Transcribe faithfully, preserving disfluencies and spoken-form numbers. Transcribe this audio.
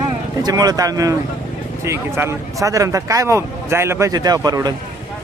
त्याच्यामुळे ताळमेळ नाही. ठीक आहे, चालेल. साधारणतः काय भाव जायला पाहिजे तेव्हा परवडेल?